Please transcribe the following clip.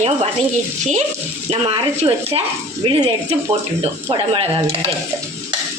வதங்கிடுச்சு. நம்ம அரைச்சி வச்ச விழுது எடுத்து போட்டுட்டோம். குடமிளகா விழுது எடுத்து.